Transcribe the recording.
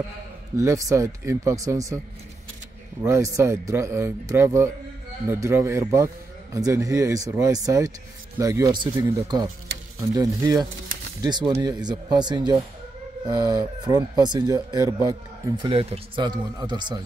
Left side impact sensor, right side driver, no driver airbag, and then here is right side, like you are sitting in the car. And then here, this one here is a passenger, front passenger airbag inflator, that one other side.